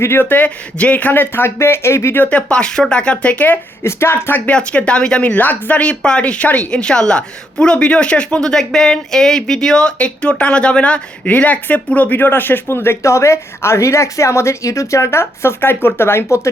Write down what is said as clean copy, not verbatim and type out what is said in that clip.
ভিডিওতে যে এখানে থাকবে, এই ভিডিওতে 500 টাকা থেকে স্টার্ট থাকবে আজকে দামি দামি লাক্সারি পার্টি শাড়ি ইনশাআল্লাহ। পুরো ভিডিও শেষ পর্যন্ত দেখবেন, এই ভিডিও একটু টানা যাবে না, রিল্যাক্সে পুরো ভিডিওটা শেষ পর্যন্ত দেখতে হবে। আর রিল্যাক্সে আমাদের ইউটিউব চ্যানেলটা সাবস্ক্রাইব করতে হবে। আমি প্রত্যেক